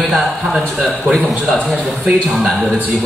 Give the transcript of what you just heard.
为他们国立总知道今天是个非常难得的机会。